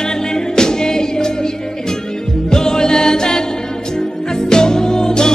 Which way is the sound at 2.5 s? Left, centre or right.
Left.